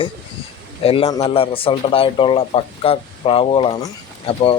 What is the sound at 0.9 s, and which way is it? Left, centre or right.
Speech, left.